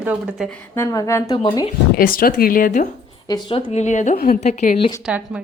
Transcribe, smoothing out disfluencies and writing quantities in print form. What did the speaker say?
ಹೋಗ್ಬಿಡುತ್ತೆ. ನನ್ನ ಮಗ ಅಂತೂ, "ಮಮ್ಮಿ, ಎಷ್ಟೊತ್ತಿಗೆ ಇಳಿಯೋದು, ಎಷ್ಟೊತ್ತಿಗೆ ಇಳಿಯೋದು?" ಅಂತ ಕೇಳಲಿಕ್ಕೆ ಸ್ಟಾರ್ಟ್ ಮಾಡಿ.